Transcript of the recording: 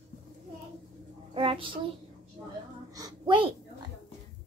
Or actually, wait.